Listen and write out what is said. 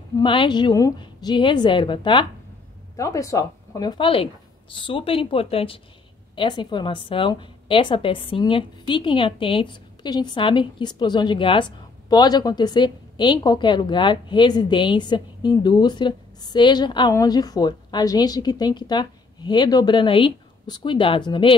mais de um de reserva, tá? Então, pessoal, como eu falei, super importante essa informação, essa pecinha. Fiquem atentos, porque a gente sabe que explosão de gás pode acontecer em qualquer lugar, residência, indústria, seja aonde for. A gente que tem que estar redobrando aí os cuidados, não é mesmo?